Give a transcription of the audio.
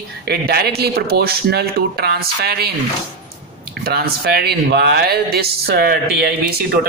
It directly proportional to transferrin. Why this TIBC, total